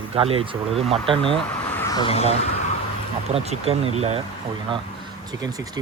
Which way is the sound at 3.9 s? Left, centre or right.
Centre.